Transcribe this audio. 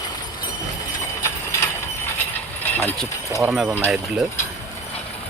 మంచి పవర్ మీద ఉన్నాయి ఎద్దులు.